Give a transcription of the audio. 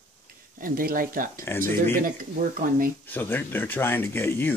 And they like that. And so they're going to work on me. So they're trying to get you.